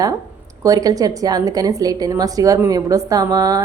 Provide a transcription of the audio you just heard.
కోరికల చర్చ, అందుకనేసి లేట్ అయింది. మా శ్రీవారు మేము ఎప్పుడు వస్తామా?